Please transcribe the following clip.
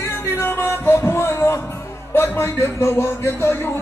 In a Marco Polo. But mind them no one get to you.